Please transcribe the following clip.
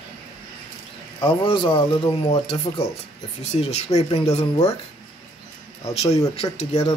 Others are a little more difficult. If you see the scraping doesn't work, I'll show you a trick to get it